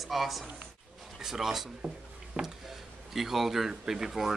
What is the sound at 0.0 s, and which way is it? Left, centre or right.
Speech, centre.